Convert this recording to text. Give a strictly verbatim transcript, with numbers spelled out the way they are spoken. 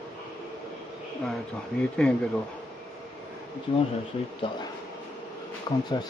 えっと、見えてへんけど、一番最初行った観察。